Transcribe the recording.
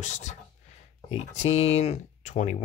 18, 21.